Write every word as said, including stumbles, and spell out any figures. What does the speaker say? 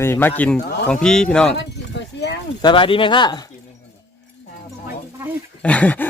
นี่มากินของพี่พี่น้อง สบายดีไหมคะ?